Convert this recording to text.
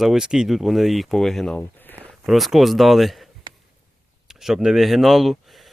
Заводські йдуть, вони їх повигинали. Розкос дали, щоб не вигинало.